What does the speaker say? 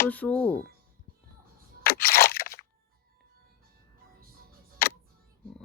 벌써.